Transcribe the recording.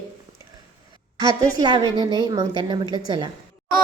हातच लावेना नाही. मग त्यांना म्हटलं चला.